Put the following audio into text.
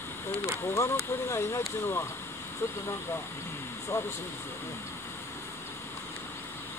だけど他の鳥がいないっていうのはちょっとなんか寂しいんですよね。